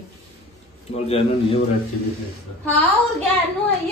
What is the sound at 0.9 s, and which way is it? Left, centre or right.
Speech, left.